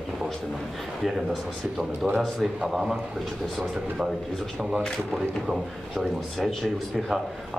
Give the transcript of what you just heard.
I poštenom. Vjerujem da smo svi tome dorasli, a vama koji ćete se ostati baviti izvršnom vlašću, politikom, želimo sreće i uspjeha.